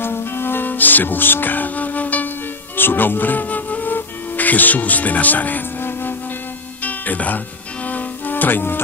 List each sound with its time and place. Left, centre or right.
0.0 s music: left